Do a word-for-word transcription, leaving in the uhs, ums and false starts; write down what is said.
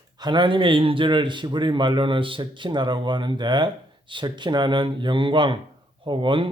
하나님의 임재를 히브리 말로는 셰키나라고 하는데 셰키나는 영광 혹은